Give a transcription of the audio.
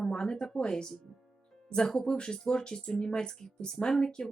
Романи та поезію. Захопившись творчістю німецьких письменників.